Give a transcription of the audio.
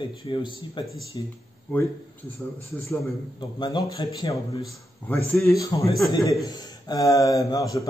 Et tu es aussi pâtissier. Oui, c'est ça, c'est cela même. Donc maintenant crêpier en plus. On va essayer. On va essayer. Non, je